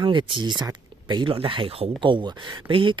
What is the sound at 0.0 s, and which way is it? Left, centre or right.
Speech, right.